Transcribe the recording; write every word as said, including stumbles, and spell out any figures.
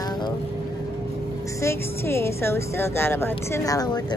sixteen. So we still got about ten dollars worth of